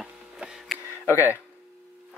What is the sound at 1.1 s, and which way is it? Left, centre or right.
Speech, left.